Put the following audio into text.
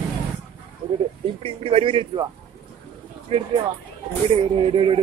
இப்படி இப்படி வரி வரி எடுத்துட்டு வா, இப்படி எடுத்துட்டு வா. விடு விடு விடு விடு.